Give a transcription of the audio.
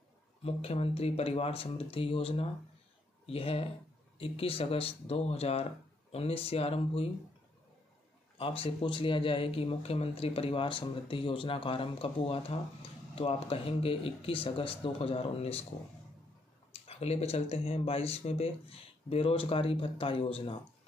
मुख्यमंत्री परिवार समृद्धि योजना, यह 21 अगस्त 2019 से आरंभ हुई। आपसे पूछ लिया जाए कि मुख्यमंत्री परिवार समृद्धि योजना का आरंभ कब हुआ था, तो आप कहेंगे 21 अगस्त 2019 को। अगले पे चलते हैं 22वें पे, बेरोजगारी भत्ता योजना।